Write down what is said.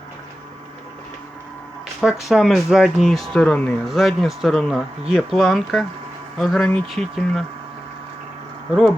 Так само з задньої сторони. Задня сторона є планка ограничительна. Робимо.